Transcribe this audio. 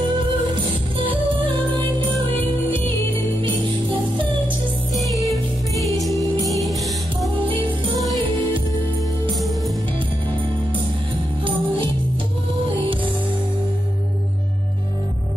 That love I know you need in me, that fantasy you freed in me, only for you, only for you.